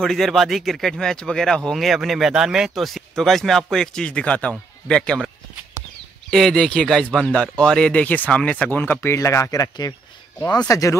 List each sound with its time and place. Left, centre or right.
0.0 s speech: centre
6.3 s speech: centre; by 11.0 s left